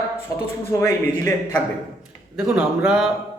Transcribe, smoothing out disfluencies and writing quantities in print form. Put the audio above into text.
স্বতঃস্ফূর্তভাবে এই মিছিলে থাকবেন? দেখুন, আমরা